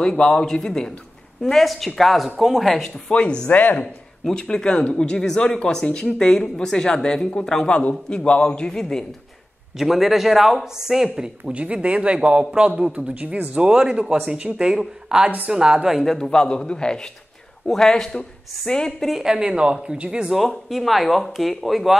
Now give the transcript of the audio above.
Igual ao dividendo. Neste caso, como o resto foi zero, multiplicando o divisor e o quociente inteiro, você já deve encontrar um valor igual ao dividendo. De maneira geral, sempre o dividendo é igual ao produto do divisor e do quociente inteiro adicionado ainda do valor do resto. O resto sempre é menor que o divisor e maior que ou igual.